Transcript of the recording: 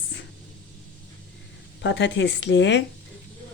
Patatesli.